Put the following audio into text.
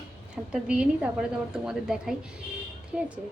হাতটা দিয়ে নিই, তারপরে তো আবার তোমাদের দেখাই, ঠিক আছে?